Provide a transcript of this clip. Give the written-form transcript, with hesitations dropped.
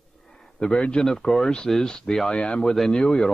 The Virgin, of course, is the I Am within you, your